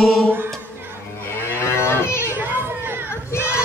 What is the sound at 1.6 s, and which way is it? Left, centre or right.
Moo, left.